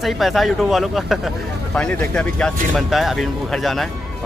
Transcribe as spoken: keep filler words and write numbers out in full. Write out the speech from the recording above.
सही पैसा है यूट्यूब वालों का। फाइनली देखते हैं अभी क्या सीन बनता है। अभी उनको घर जाना है।